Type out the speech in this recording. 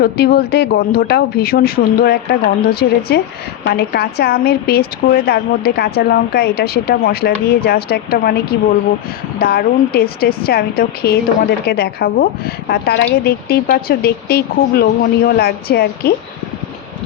সত্যি বলতে গন্ধটাও ভীষণ সুন্দর একটা গন্ধ ছেড়েছে, মানে কাঁচা আমের পেস্ট করে তার মধ্যে কাঁচা লঙ্কা এটা সেটা মশলা দিয়ে জাস্ট একটা মানে কি বলবো দারুণ টেস্ট এসছে। আমি তো খেয়ে তোমাদেরকে দেখাবো। আর তার আগে দেখতেই পাচ্ছ, দেখতেই খুব লোভনীয় লাগছে আর কি।